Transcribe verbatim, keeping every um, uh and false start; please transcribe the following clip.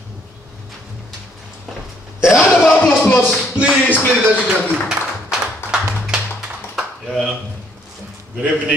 A hand of applause, plus, please, please, ladies and gentlemen. Yeah. Good evening.